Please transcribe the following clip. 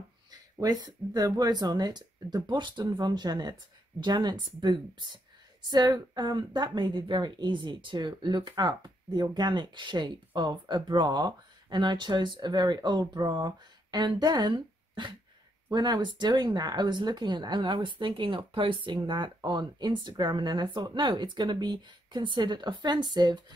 with the words on it, de borsten van Janet, Janet's boobs. So that made it very easy to look up the organic shape of a bra, and I chose a very old bra. And then when I was doing that, I was looking at and I was thinking of posting that on Instagram, and then I thought, no, it's going to be considered offensive.